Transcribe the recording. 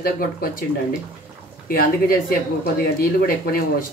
కొట్టుకొచ్చిండండి. ఇక అందుకే చేసి కొద్దిగా నీళ్ళు కూడా ఎక్కువనే పోసి.